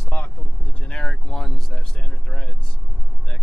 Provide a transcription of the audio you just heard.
Stock the generic ones that have standard threads that